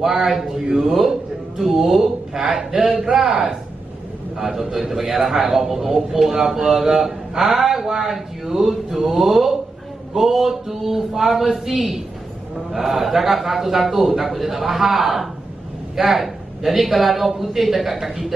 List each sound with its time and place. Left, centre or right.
0.0 s a man's voice: centre